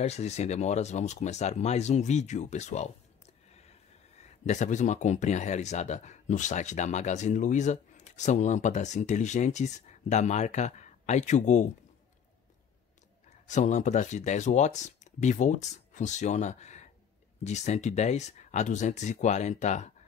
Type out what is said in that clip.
E sem demoras, vamos começar mais um vídeo, pessoal. Dessa vez uma comprinha realizada no site da Magazine Luiza. São lâmpadas inteligentes da marca i2Go. São lâmpadas de 10 watts, bivolts, funciona de 110 a 240